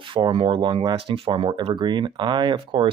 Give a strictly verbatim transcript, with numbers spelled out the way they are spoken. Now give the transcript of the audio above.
Far more long-lasting, far more evergreen. I, of course,